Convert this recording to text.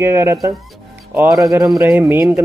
का रहता। और अगर हम रहे मेन।